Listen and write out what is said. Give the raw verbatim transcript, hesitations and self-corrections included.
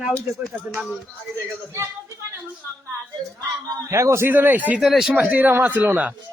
হ্যাঁ গো, সিজনে সিজনের সময় তো এরকম ছিল না।